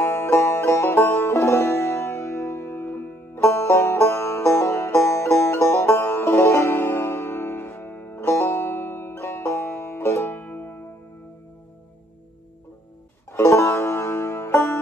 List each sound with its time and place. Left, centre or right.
0.0 s music: left
13.3 s music: left